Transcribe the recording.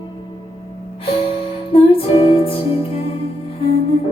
널 지치게 하는.